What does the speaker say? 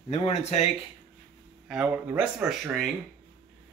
And then we're going to take the rest of our string.